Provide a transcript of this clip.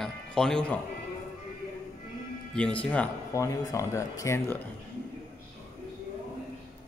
黄流霜，影星啊，黄流霜的片子。